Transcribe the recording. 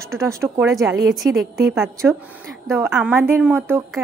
কষ্ট টষ্ট করে জ্বালিয়েছি, দেখতেই পাচ্ছ। তো আমাদের মতো।